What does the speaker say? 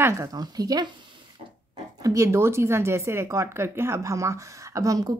Bank account, ठीक है। अब ये दो चीज़ें जैसे रिकॉर्ड करके अब हमको।